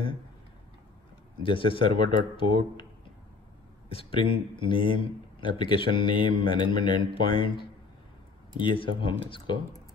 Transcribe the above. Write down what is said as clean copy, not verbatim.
जैसे server.port, Spring name, application name, management end point, ये सब हम इसको।